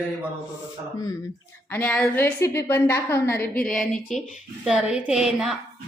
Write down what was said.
बनवतो तर चला. आणि आज रेसिपी पण दाखवणार आहे बिर्याणीची. तर इथे ना.